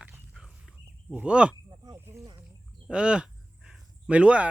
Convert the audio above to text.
โอ้โห มาถ่ายทุ่งนา เออ ไม่รู้อะ